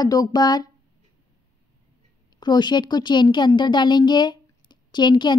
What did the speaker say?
दो बार क्रोशेट को चेन के अंदर डालेंगे, चेन के।